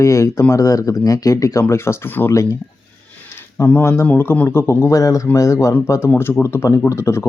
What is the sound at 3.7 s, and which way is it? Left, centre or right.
Speech, left.